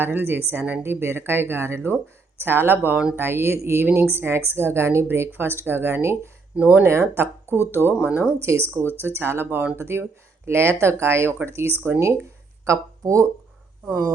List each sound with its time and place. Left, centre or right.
0.0 s speech: right
6.6 s speech: centre
6.8 s speech: right
7.9 s speech: centre
8.4 s speech: right